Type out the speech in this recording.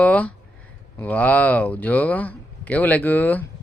વાવ, જો કેવું લાગ્યું?